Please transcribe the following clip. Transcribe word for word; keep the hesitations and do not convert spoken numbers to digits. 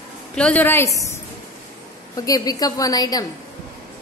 Close your eyes. Okay, pick up one item.